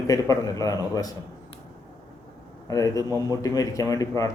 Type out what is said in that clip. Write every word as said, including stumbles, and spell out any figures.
ആൾക്കാർ പറഞ്ഞിട്ടുള്ളതാണ് ഒരു പ്രാവശ്യം. അതായത് മമ്മൂട്ടി മരിക്കാൻ വേണ്ടി പ്രാർത്ഥ.